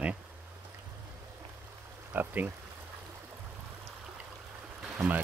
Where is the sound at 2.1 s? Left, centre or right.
Right.